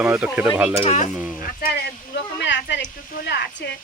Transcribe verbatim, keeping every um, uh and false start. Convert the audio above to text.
আমার এটা খেতে ভালো লাগে ওই জন্য। আচার দু রকমের আচার একটু একটু হলে আছে।